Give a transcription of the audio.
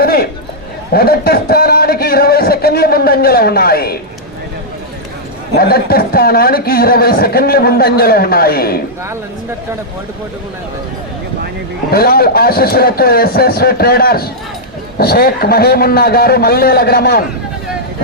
మొదటి స్థానానికి 20 సెకండ్లు ముందంజలో ఉన్నాయి. మొదటి స్థానానికి 20 సెకండ్లు ముందంజలో ఉన్నాయి. బిలాల్ ఆశీస్సులతో ఎస్ఎస్వి ట్రేడర్స్ షేక్ మహీమున్నా గారు, మల్లేల గ్రామం.